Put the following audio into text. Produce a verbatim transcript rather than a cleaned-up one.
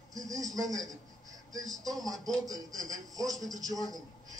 These men, they, they stole my boat. They, they, they forced me to join them.